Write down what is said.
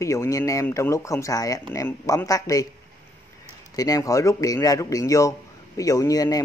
Ví dụ như anh em trong lúc không xài anh em bấm tắt đi thì anh em khỏi rút điện ra rút điện vô. Ví dụ như anh em.